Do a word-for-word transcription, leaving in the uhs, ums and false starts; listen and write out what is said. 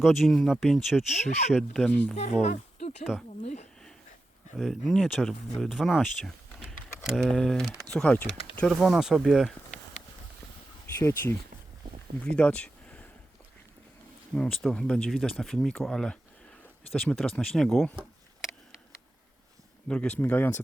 Godzin, napięcie trzy przecinek siedem wolta. Tu czerwonych. Y, Nie czerw, dwanaście. Yy, Słuchajcie, czerwona sobie świeci, jak widać. Nie wiem, czy to będzie widać na filmiku, ale jesteśmy teraz na śniegu. Drugie jest migające.